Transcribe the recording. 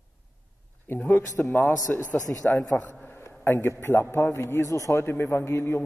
In höchstem Maße ist das nicht einfach ein Geplapper, wie Jesus heute im Evangelium